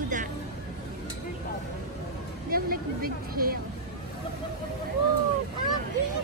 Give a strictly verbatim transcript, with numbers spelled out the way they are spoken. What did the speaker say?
That. They have like a big tail.